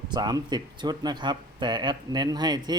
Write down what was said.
30 ชุดนะครับ แต่แอดเน้นให้ที่